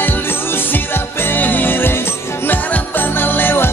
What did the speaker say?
Lusira pere narambana lewat.